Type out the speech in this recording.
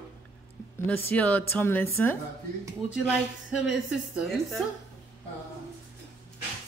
Monsieur Tomlinson, would you like some assistance? Yes, sir.